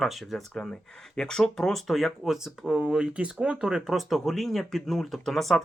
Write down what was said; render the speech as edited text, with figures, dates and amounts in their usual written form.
Краще взяти скляний. Якщо просто як ось якісь контури, просто гоління під нуль, тобто насадка.